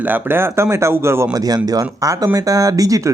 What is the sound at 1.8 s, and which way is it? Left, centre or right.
Speech, right.